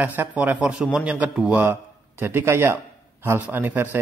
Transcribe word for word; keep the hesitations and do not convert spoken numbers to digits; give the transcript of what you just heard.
Set Forever Summon yang kedua. Jadi kayak half anniversary.